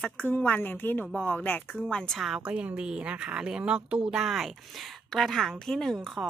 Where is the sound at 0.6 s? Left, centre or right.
Left.